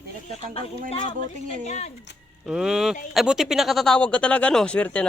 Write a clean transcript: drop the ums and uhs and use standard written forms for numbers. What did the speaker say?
Pinagtatanggal ko nga yung mga boteng yan eh. Ay, buti pinakatatawag ka talaga, no? Swerte na.